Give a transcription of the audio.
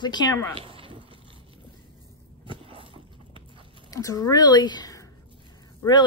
The camera. It's really, really